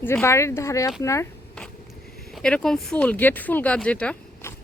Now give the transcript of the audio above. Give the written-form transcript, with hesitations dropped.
যে বাড়ির ধারে আপনার এরকম ফুল, গেট ফুল গাছ যেটা।